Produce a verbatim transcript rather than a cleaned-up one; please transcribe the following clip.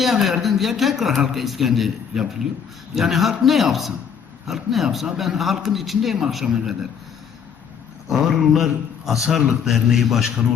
Niye verdin diye tekrar halka işkence yapılıyor. Yani halk ne yapsın? Halk ne yapsın? Ben halkın içindeyim akşama kadar. Ağrılılar Asarlık Derneği Başkanı.